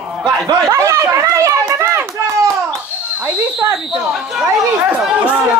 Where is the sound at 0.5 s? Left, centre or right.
Right.